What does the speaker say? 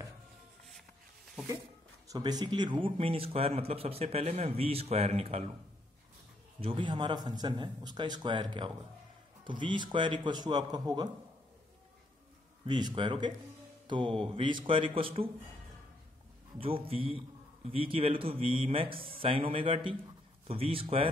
Okay, so basically root mean square मतलब सबसे पहले मैं we square निकाल लूँ, जो भी हमारा फंक्शन है उसका स्क्वायर क्या होगा। तो we square equals to आपका होगा we square. Okay, तो we square equals to जो v की वैल्यू तो v max sine omega t, तो we square.